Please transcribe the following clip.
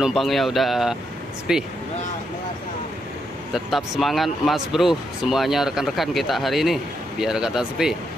Penumpangnya udah sepi. Tetap semangat Mas Bro, semuanya rekan-rekan kita hari ini, biar kata sepi.